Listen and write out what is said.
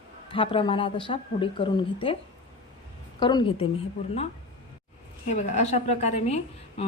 ह्या प्रमाणात अशा फोडी करून घेते मी हे पूर्ण. हे बघा, अशा प्रकारे मी.